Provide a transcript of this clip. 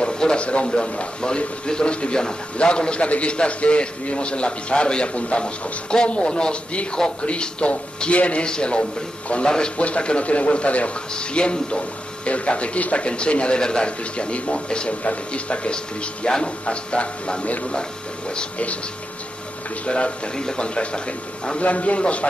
Procura ser hombre honrado. Lo dijo, Cristo no escribió nada. Cuidado con los catequistas que escribimos en la pizarra y apuntamos cosas. ¿Cómo nos dijo Cristo quién es el hombre? Con la respuesta que no tiene vuelta de hoja, siéndolo. El catequista que enseña de verdad el cristianismo es el catequista que es cristiano hasta la médula del hueso. Ese es el que enseña. Cristo era terrible contra esta gente. Hablan bien los